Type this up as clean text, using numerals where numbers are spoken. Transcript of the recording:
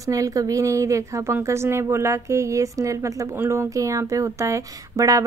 Snail कभी नहीं देखा। पंकज ने बोला कि ये स्नेल मतलब उन लोगों के यहाँ पे होता है, बड़ा।